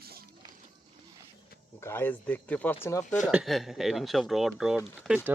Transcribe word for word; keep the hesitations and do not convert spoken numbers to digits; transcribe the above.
Guys, দেখতে পাচ্ছেন আপনারা? এদিন সব রড রড। এটা।